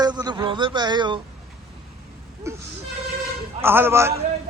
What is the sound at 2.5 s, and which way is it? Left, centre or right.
Speech, centre.